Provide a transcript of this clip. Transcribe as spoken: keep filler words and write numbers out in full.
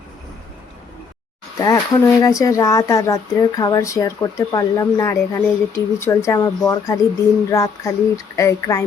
তা এখন হয়ে গেছে রাত, আর রাত্রের খাবার শেয়ার করতে পারলাম না। আর এখানে এই যে টিভি চলছে, আমার বর খালি দিন রাত খালি ক্রাইম।